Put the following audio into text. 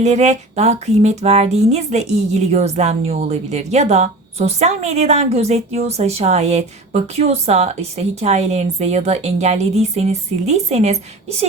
Daha kıymet verdiğinizle ilgili gözlemliyor olabilir ya da sosyal medyadan gözetliyorsa şayet, bakıyorsa işte hikayelerinize ya da engellediyseniz, sildiyseniz bir